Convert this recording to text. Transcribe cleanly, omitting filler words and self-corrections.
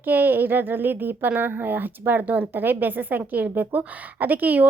ಇರೋದ್ರಲ್ಲಿ ದೀಪನ ಹಚ್ಚಬಾರ್ದು ಅಂತಾರೆ, ಬೆಸ ಸಂಖ್ಯೆ ಇರಬೇಕು. ಅದಕ್ಕೆ.